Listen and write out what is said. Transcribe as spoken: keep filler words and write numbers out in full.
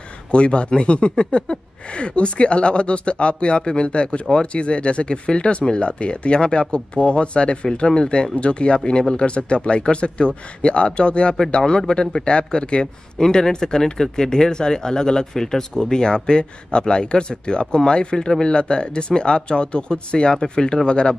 कोई बात नहीं। उसके अलावा दोस्तों आपको यहाँ पे मिलता है कुछ और चीज़ें, जैसे कि फ़िल्टर्स मिल जाती है। तो यहाँ पे आपको बहुत सारे फ़िल्टर मिलते हैं जो कि आप इनेबल कर सकते हो, अप्लाई कर सकते हो, या आप चाहो तो यहाँ पे डाउनलोड बटन पे टैप करके इंटरनेट से कनेक्ट करके ढेर सारे अलग अलग फ़िल्टर्स को भी यहाँ पे अप्लाई कर सकते हो। आपको माई फ़िल्टर मिल जाता है जिसमें आप चाहो तो खुद से यहाँ पे फ़िल्टर वगैरह।